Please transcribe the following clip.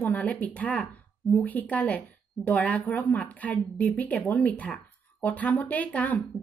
বনালে পিঠা, মোক শিকালে দৰা ঘৰক মাতষাৰ দিবি কেৱল মিঠা। কথামতেই কাম।